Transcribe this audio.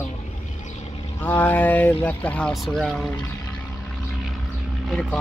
I left the house around 8 o'clock.